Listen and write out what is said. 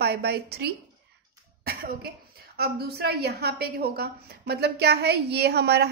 pi by 3। Okay, अब दूसरा यहाँ पे होगा, मतलब क्या है, ये हमारा।